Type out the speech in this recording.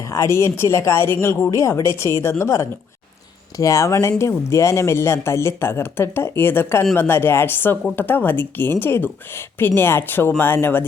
അടിയൻ ചില കാര്യങ്ങൾ കൂടി അവിടെ ചെയ്തെന്ന് പറഞ്ഞു. രാവണന്റെ ഉദ്യാനമെല്ലാം തല്ലി തകർത്തിട്ട് എതിർക്കാൻ വന്ന രാക്ഷസക്കൂട്ടത്തെ വധിക്കുകയും ചെയ്തു. പിന്നെ അക്ഷകുമാരനെ.